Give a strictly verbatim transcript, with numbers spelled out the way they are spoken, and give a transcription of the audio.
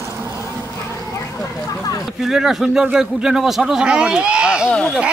পিলেটা সুন্দর করে কুটে নেবো, ছোটো ছোটো করে।